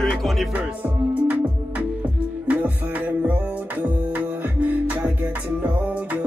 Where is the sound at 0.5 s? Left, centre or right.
Right.